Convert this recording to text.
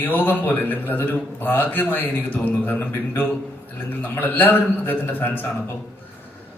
നിയോഗം പോലെ, അല്ലെങ്കിൽ അതൊരു ഭാഗ്യമായി എനിക്ക് തോന്നുന്നു. കാരണം ബിന്റോ അല്ലെങ്കിൽ നമ്മളെല്ലാവരും അദ്ദേഹത്തിന്റെ ഫാൻസാണ്. അപ്പം.